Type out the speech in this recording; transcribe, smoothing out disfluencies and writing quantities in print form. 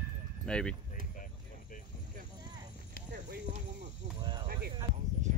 Maybe. Kurt, where you want one more? Back here.